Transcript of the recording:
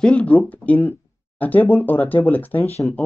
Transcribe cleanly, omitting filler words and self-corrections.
Fieldgroup in a table or a table extension